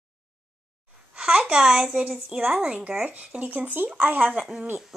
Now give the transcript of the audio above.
Hi guys, it is Eli Langer, and you can see I have meat.